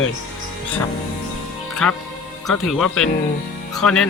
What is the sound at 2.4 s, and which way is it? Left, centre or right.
Speech, centre.